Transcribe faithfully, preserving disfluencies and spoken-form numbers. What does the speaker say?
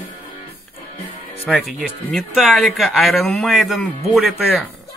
Смотрите, есть Metallica, Iron Maiden, Буллеты.